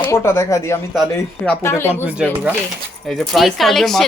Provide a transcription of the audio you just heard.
কাপড়টা দেখা দিই আমি, তাহলে আপুদের কনফিউজ যাবে। এই যে প্রাইস থাকবে।